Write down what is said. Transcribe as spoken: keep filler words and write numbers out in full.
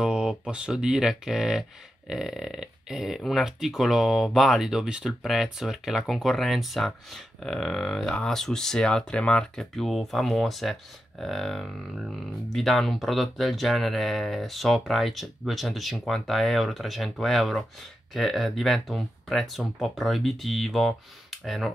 Posso dire che è, è un articolo valido visto il prezzo, perché la concorrenza, eh, Asus e altre marche più famose, ehm, vi danno un prodotto del genere sopra i duecentocinquanta euro, trecento euro, che eh, diventa un prezzo un po' proibitivo. Eh, no,